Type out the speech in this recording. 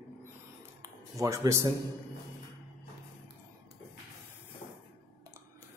Wash basin.